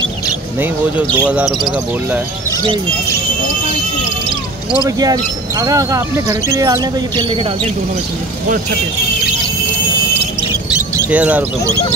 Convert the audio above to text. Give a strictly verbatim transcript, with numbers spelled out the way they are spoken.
नहीं, वो जो दो हज़ार रुपये का बोल रहा है। ये ये वो भैया अगर अगर अपने घर के लिए डालने हैं तो ये पेड़ लेके डालते हैं दोनों में से, बहुत अच्छा पेड़। छः हज़ार रुपये बोल रहा है।